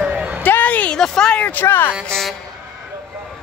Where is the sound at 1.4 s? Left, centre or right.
Left.